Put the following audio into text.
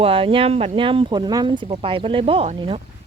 วยามบัดยามผลมามันสิบ่ไปเบิดเลยบ่นี่เนาะ